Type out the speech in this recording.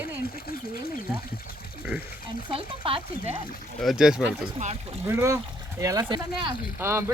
ಏನು entry fees ಏನಿಲ್ಲ. And ಸ್ವಲ್ಪ ಪಾಚ್ ಇದೆ. ಅಡ್ಜಸ್ಟ್ ಮಾಡ್ಕೊಳ್ಳಿ. ಮಾಡ್ಕೊಳ್ಳಿ. ಬಿಡ್ರು ಎಲ್ಲ. ಆಗಲಿ.